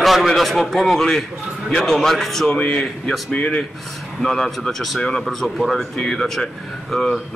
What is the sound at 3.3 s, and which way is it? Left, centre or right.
Speech, left.